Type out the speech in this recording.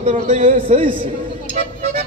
Norteño se dice.